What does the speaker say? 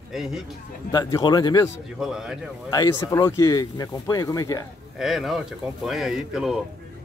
Henrique. De Rolândia mesmo? De Rolândia. Aí você falou que me acompanha, como é que é? É, não, eu te acompanho aí pelo.